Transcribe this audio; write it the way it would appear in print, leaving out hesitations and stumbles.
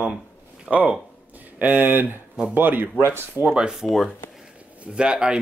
Oh, and my buddy Rex 4x4 that I